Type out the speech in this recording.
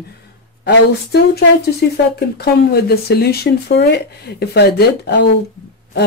I will still try to see if I can come with a solution for it. If I did, I will.